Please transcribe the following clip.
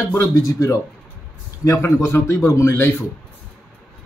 Borok BJP rok miyaphurani gothona twi borok mwnwi laiphu.